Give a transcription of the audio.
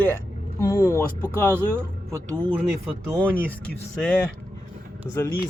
Мост показую. Потужний, фотонівський, все. Заліз.